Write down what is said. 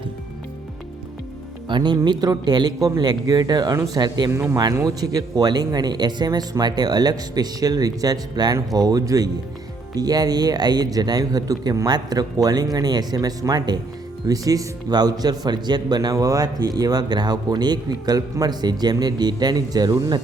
અને મિત્રો, telecom regulator અનુસાર તેમનું માનવું છે કે કોલિંગ અને એસએમએસ માટે અલગ special recharge plan હોવો જોઈએ. ટીઆરએઆઈએ જણાવ્યું હતું કે માત્ર કોલિંગ અને એસએમએસ માટે વિશેષ વાઉચર ફરજિયાત બનાવવાથી એવા ગ્રાહકોને એક વિકલ્પ મળશે જેમને ડેટાની જરૂર નથી.